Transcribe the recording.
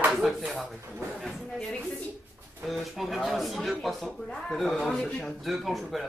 5, ça ira, oui. Merci. Et avec ceci? Je prendrais bien aussi deux croissants. Deux pains au chocolat.